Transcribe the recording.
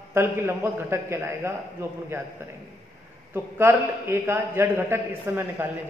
तल की लंबवत घटक कहलाएगा जो अपन ज्ञात करेंगे। तो कर्ल ए का जेड घटक इस समय निकालने।